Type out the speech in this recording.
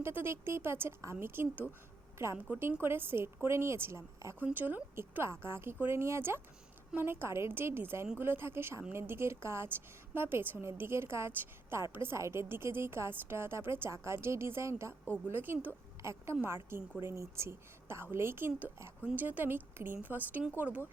এটা তো দেখতেই পাচ্ছেন, আমি কিন্তু ক্রাম কোটিং করে সেট করে নিয়েছিলাম। এখন চলুন একটু আঁকা আঁকি করে নেওয়া যাক। মানে কারের যেই ডিজাইনগুলো থাকে, সামনের দিকের কাজ বা পেছনের দিকের কাজ, তারপরে সাইডের দিকে যেই কাজটা, তারপরে চাকার যেই ডিজাইনটা, ওগুলো কিন্তু একটা মার্কিং করে নিচ্ছি। তাহলেই কিন্তু এখন যেহেতু আমি ক্রিম ফ্রস্টিং করব।